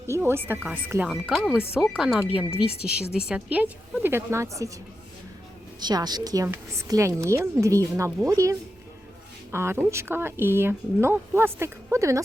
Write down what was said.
І ось така склянка висока на об'єм 265 по 19. Чашки скляні, дві в наборі, а ручка і дно пластик по 90.